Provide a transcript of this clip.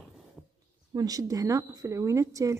ونشد هنا في العوينة الثالثة.